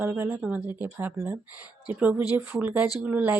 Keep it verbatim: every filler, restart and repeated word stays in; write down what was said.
সকালবেলা তোমাদেরকে ভাবলাম যে প্রভু যে ফুল গাছগুলো।